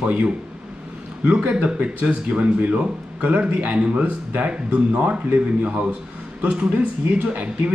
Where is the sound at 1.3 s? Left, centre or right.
Right.